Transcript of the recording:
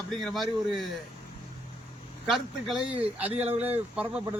அப்படிங்கிற மாதிரி ஒரு கருத்துக்களை அதிக அளவில் பரப்பப்பட்டது.